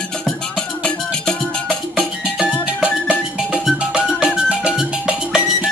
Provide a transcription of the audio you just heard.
(no speech)